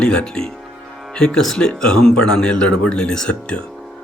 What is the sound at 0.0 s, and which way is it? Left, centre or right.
Speech, centre.